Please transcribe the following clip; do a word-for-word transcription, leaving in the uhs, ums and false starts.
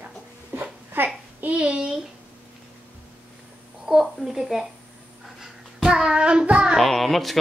はい、いい？ここ見てて。バンバン。ああ、あんま近